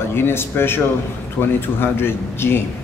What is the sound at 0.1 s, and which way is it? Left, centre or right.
Speech, left.